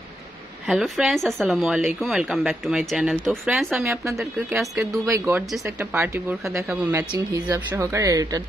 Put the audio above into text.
Hello friends, আসসালামু আলাইকুম, welcome back to my channel. তো ফ্রেন্ডস, আমি আপনাদেরকে আজকে দুবাই গর্জিয়াস একটা পার্টি বোরখা দেখাবো ম্যাচিং হিজাব সহকারে। এটা